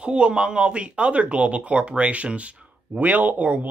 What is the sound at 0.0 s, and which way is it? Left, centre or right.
Speech, right.